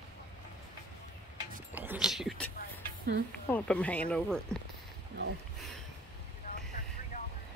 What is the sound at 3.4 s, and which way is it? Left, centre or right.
Speech, centre.